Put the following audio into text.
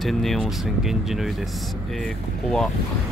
天然温泉源氏の湯です。ここは。